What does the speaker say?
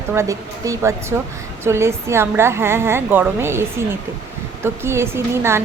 তোমরা দেখতেই পাচ্ছ চলে এসেছি আমরা, হ্যাঁ হ্যাঁ, গরমে এসি নিতে। তো কি এসি নিই না।